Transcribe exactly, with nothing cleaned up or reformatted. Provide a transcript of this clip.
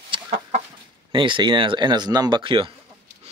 Neyse yine en azından bakıyor.